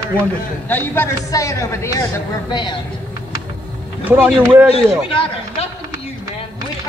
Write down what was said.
Wonderful. Now you better say it over the air that we're banned. Put on your radio. We got nothing to you, man. We